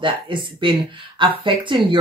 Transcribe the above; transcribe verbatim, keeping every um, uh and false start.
That has been affecting your